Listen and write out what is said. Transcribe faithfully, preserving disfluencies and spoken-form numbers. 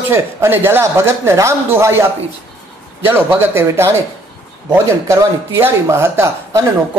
છે અને જલા ભગતને રામ દુહાઈ આપી છે. જલો ભગતે વેટાણે ભોજન કરવાની તૈયારીમાં હતા. અન્નનો.